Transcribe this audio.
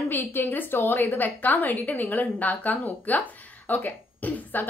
വീക്കെങ്കിലും store ചെയ്ത് വെക്കാൻ വേണ്ടിയിട്ട് നിങ്ങൾ ഉണ്ടാക്കാൻ നോക്കുക. ഓക്കെ.